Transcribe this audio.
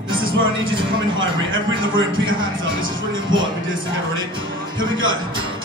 This is where I need you to come in Highbury. Everybody in the room, put your hands up. This is really important. We do this together. Ready? Here we go.